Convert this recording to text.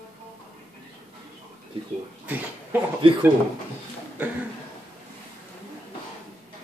Be cool. Be cool.